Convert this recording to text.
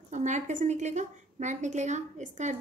और मैट कैसे निकलेगा? मैट निकलेगा इसका।